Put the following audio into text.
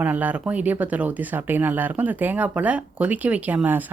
நல்லாயிருக்கும். இடியப்பத்தில் ஊற்றி சாப்பிட்டீங்கன்னா நல்லாயிருக்கும். இந்த தேங்காய் பாலை கொதிக்க வைக்காமல்.